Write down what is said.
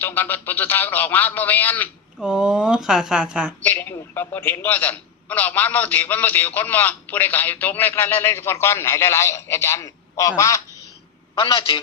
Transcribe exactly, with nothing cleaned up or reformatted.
ตรงกันเบิดผลสุดท้ายมันออกมาบ่แม่น โอ้ค่ะค่ะค่ะ เจ๊แดงปรากฏเห็นว่าซั่นมันออกมามันถือมันบ่ถือคนมาผู้ใดก็ให้ตรงเล็กนั่นเล็กๆก้อนๆให้หลายๆอาจารย์ออกมา มันมาถือ